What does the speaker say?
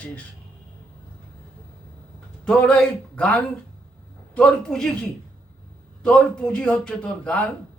তোর এই গান, তোর পুঁজি কি? তোর পুঁজি হচ্ছে তোর গান।